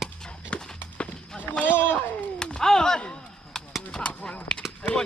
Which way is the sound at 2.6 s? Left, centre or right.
Centre.